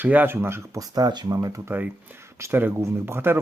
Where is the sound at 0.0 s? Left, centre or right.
Right.